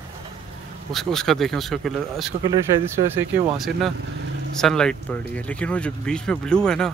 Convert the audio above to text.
उसका देखें, उसका कलर शायद इस वजह से कि वहाँ से ना सनलाइट पड़ रही है, लेकिन वो जो बीच में ब्लू है ना।